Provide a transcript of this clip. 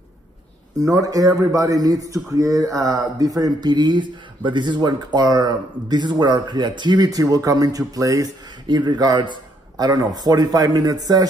Not everybody needs to create different PDs, but this is where our creativity will come into place in regards, I don't know, 45-minute session.